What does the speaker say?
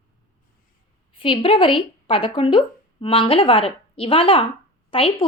ఫిబ్రవరి 11 మంగళవారం. ఇవాళ.